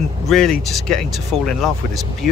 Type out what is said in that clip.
Really just getting to fall in love with this